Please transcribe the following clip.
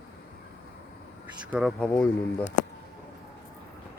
Küçük Arap hava oyununda.